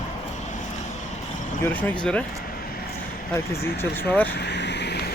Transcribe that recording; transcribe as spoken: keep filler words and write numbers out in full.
Görüşmek üzere. Herkese iyi çalışmalar.